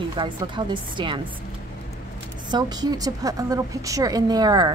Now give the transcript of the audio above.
You guys, look how this stands. So cute to put a little picture in there.